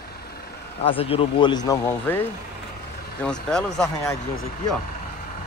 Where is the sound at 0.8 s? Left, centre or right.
Centre.